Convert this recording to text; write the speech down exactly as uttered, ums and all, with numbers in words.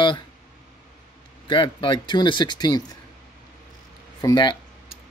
Got like two and a sixteenth from that.